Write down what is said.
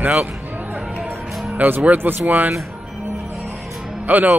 Nope. That was a worthless one. Oh no,